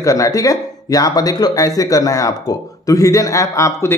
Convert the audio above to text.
करना है, ठीक है। यहाँ पर देख लो ऐसे करना है आपको। तो हिडन ऐप आपको।